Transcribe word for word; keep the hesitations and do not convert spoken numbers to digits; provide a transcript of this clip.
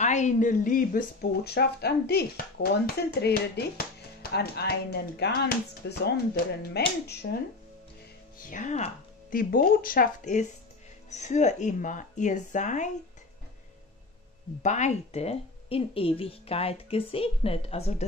Eine Liebesbotschaft an dich. Konzentriere dich an einen ganz besonderen Menschen. Ja, die Botschaft ist für immer, ihr seid beide in Ewigkeit gesegnet. Also das